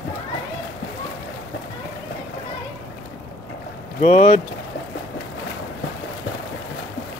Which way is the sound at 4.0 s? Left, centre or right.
Left.